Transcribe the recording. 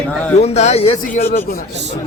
ಇವಂದ ಎಸಿಗೆ ಹೇಳ್ಬೇಕು ನಾ.